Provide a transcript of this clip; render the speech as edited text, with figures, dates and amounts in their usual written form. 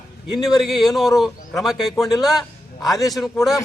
ಇನ್ನಿವರೆಗೆ ಏನೂ ಅವರು ಕ್ರಮ ಕೈಗೊಂಡಿಲ್ಲ. ಆದೇಶನೂ ಕೂಡ.